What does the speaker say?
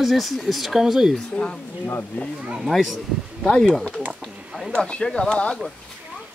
Esses canos aí. Mas tá aí, ó. Ainda chega lá a água?